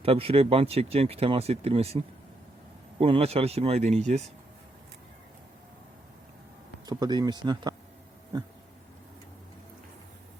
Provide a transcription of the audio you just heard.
Tabi şuraya bant çekeceğim ki temas ettirmesin. Bununla çalıştırmayı deneyeceğiz. Topa değmesin. Heh, tamam. Heh.